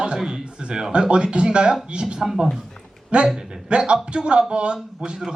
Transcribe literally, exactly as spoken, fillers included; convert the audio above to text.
어, 저기 있으세요. 아, 어디 계신가요? 이십삼 번. 네. 네네네. 네, 앞쪽으로 한번 모시도록.